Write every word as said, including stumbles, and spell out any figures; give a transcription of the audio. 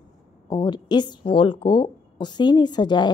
और इस वॉल को उसी ने सजाया।